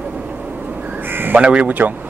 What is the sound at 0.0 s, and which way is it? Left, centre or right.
Duck, right.